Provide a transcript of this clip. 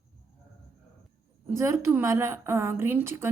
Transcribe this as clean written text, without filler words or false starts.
जर तुम्हाला green chicken.